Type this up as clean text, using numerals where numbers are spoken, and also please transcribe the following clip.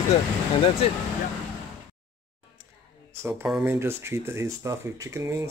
And that's it. So Poramin just treated his stuff with chicken wings.